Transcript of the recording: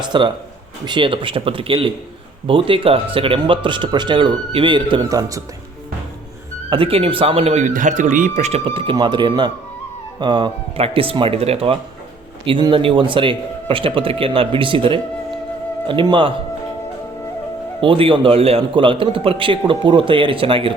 ಶಾಸ್ತ್ರ ವಿಷಯದ ಪ್ರಶ್ನೆ ಪತ್ರಿಕೆಯಲ್ಲಿ ಬಹುತೇಕ 80% ಪ್ರಶ್ನೆಗಳು ಇವೇ ಇರ್ತವೆ ಅಂತ ಅನಿಸುತ್ತೆ. ಅದಕ್ಕೆ ನೀವು ಸಾಮಾನ್ಯವಾಗಿ ವಿದ್ಯಾರ್ಥಿಗಳು ಈ ಪ್ರಶ್ನೆ ಪತ್ರಿಕೆ ಮಾದರಿಯನ್ನು ಪ್ರಾಕ್ಟೀಸ್ ಮಾಡಿದರೆ ಅಥವಾ ಇದನ್ನು ನೀವು ಒಂದು ಸರಿ ಪ್ರಶ್ನೆ ಪತ್ರಿಕೆಯನ್ನು ಬಿಡಿಸಿದರೆ ನಿಮ್ಮ ಓದಿಗೆ ಒಂದು ಒಳ್ಳೆಯ ಅನುಕೂಲ ಆಗುತ್ತೆ ಮತ್ತು ಪರೀಕ್ಷೆ ಕೂಡ ಪೂರ್ವ ತಯಾರಿ ಚೆನ್ನಾಗಿರುತ್ತೆ.